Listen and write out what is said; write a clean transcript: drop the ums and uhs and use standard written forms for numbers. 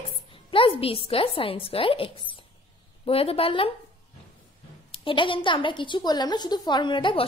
Plus b square sine square x. বোঝাতে পারলাম? এটা কিন্তু আমরা কিছু করলাম না, শুধু ফর্মুলাটা।